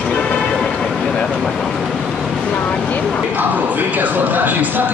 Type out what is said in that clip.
Não, aqui não. Aproveite as vantagens da